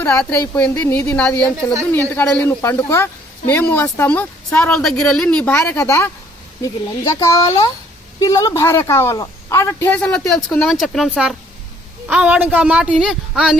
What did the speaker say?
రాత్రి అయిపోయింది, నీది నాది ఏం చెల్లదు, నీ ఇంటికాడ వెళ్ళి నువ్వు పండుకో, మేము వస్తాము. సార్ వాళ్ళ దగ్గర వెళ్ళి నీ భార్య కదా, నీకు లంజ కావాలో పిల్లలు భార్య కావాలో ఆడ స్టేషన్లో తేల్చుకుందామని చెప్పినాం సార్. వాడు ఇంకా ఆ మాట విని.